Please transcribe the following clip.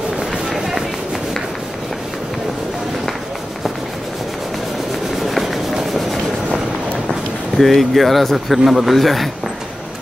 कहीं 11 से फिर ना बदल जाए।